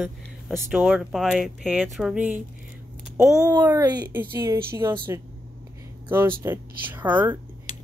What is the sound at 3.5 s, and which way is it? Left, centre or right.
Speech, centre.